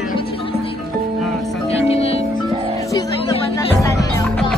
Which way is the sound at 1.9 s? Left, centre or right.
Centre.